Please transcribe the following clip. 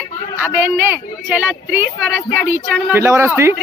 આ બેનને છેલ્લા 30 વર્ષથી આ ઢીચણનો કેટલા વર્ષથી?